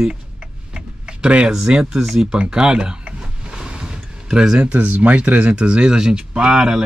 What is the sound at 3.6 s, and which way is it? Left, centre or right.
Vehicle, centre.